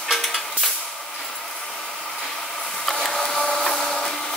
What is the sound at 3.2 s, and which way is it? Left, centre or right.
Printer, centre.